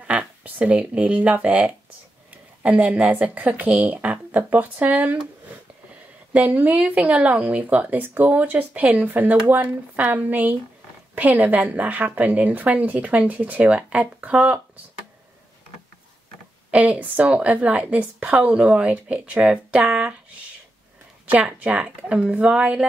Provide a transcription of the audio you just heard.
Absolutely love it. And then there's a cookie at the bottom. Then moving along, we've got this gorgeous pin from the One Family pin event that happened in 2022 at Epcot. And it's sort of like this Polaroid picture of Dash, Jack Jack and Violet.